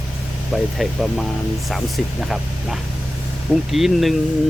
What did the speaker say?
ไบเทคประมาณ 30 นะครับนะ ปุงกีหนึ่ง